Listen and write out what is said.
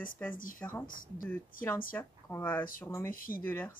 Espèces différentes de Tillandsia, qu'on va surnommer fille de l'air.